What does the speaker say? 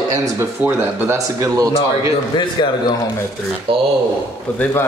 Ends before that, but that's a good little target. The bitch got to go home at 3. Oh. But they about